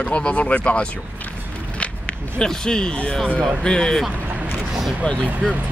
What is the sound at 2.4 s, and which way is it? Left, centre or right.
A man's voice, centre.